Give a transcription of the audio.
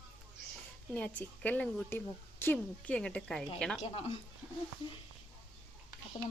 ഇനി ആ ചിക്കനെല്ലാം കൂട്ടി മുക്കി മുക്കി അങ്ങോട്ട് കഴിക്കണം. കഴിക്കണം. അപ്പം.